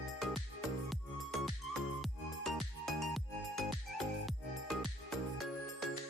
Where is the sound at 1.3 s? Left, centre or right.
Centre.